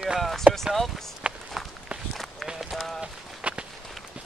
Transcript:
Swiss Alps, and.